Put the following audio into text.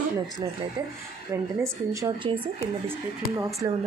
నచ్చినట్లయితే వెంటనే screen shot చేసి కింద డిస్క్రిప్షన్ బాక్స్లో ఉన్న